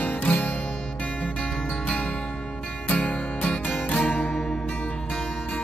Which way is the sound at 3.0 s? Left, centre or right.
Left.